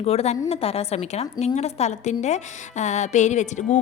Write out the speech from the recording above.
Code തന്നെ തരാൻ ശ്രമിക്കണം. നിങ്ങളുടെ സ്ഥലത്തിന്റെ പേര് വെച്ചിട്ട്.